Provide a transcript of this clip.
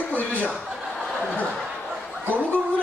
結構いるじゃん。ゴムゴム。